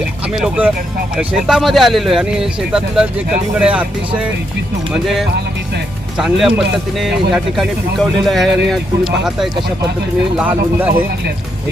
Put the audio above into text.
आम्ही लोक शेतामध्ये आलेलो आहे आणि शेतातलं जे कलिंगड आहे, अतिशय म्हणजे चांगल्या पद्धतीने या ठिकाणी पिकवलेलं आहे आणि तुम्ही पाहताय कशा पद्धतीने लाल बुंद आहे.